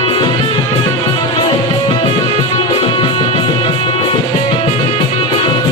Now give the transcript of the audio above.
(no speech)